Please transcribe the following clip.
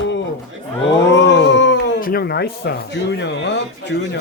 오. 준영 nice. 준영 up, 준영.